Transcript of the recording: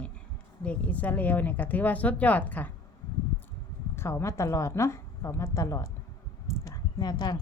เลขอิสราเอลเนี่ยก็ถือว่าสุดยอดค่ะ เข้ามาตลอดเนาะ เข้ามาตลอดค่ะ แนวทาง